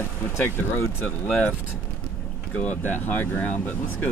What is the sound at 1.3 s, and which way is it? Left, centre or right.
Speech, centre.